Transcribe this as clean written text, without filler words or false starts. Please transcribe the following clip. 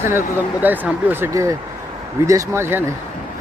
છે ને, તો તમે બધાએ સાંભળ્યું હશે કે વિદેશમાં છે ને.